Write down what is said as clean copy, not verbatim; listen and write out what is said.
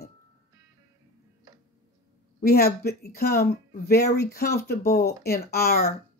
We have become very comfortable in our